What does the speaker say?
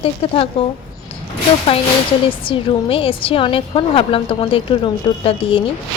দেখতে থাকো। তো ফাইনালি চলে এসেছি রুমে। এসেছি অনেকক্ষণ, ভাবলাম তোমাদের একটু রুম ট্যুরটা দিয়ে নিই।